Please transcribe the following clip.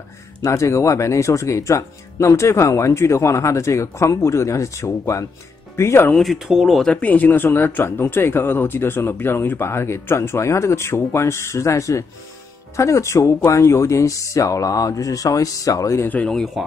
那这个外摆内收是可以转。那么这款玩具的话呢，它的这个髋部这个地方是球关，比较容易去脱落，在变形的时候呢，在转动这颗二头肌的时候呢，比较容易去把它给转出来，因为它这个球关实在是，它这个球关有点小了啊，就是稍微小了一点，所以容易滑。